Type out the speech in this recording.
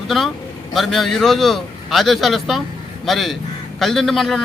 చెప్తున్నాం. మరి మేము ఈరోజు ఆదేశాలు ఇస్తాం. మరి కలిదిండి మండలం.